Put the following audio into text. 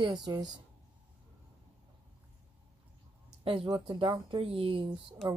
Scissors is what the doctor used or